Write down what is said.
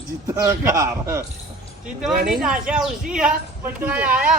જીતા car. જીતવાની આશા ઓછી હા, પણ તો આયા.